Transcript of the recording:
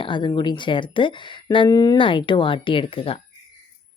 അതും കൂടി ചേർത്ത് നന്നായിട്ട് വാട്ടിയെടുക്കുക.